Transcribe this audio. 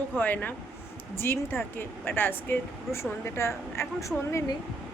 হয় না, জিম থাকে, বাট আজকে পুরো সন্ধ্যেটা, এখন সন্ধে নেই।